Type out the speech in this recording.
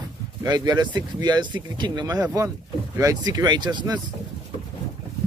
Right? We are to seek the kingdom of heaven. Right? Seek righteousness.